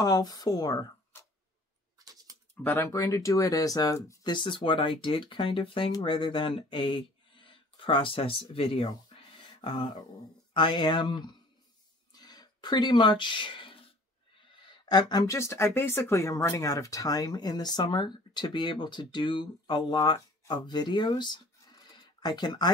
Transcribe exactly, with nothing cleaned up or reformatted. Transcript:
All four, but I'm going to do it as a this is what I did kind of thing rather than a process video. Uh, I am pretty much, I'm just, I basically am running out of time in the summer to be able to do a lot of videos. I can